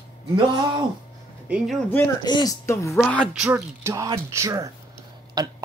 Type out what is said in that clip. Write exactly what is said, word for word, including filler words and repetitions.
No! And your winner is the Roger Dodger. An